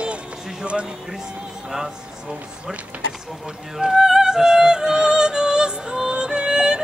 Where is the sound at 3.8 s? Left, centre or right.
Centre.